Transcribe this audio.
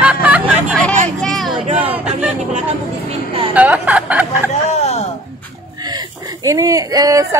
Yang di depan Bugis bodoh, kalau yang di belakang Bugis pintar. Bodoh. Ini.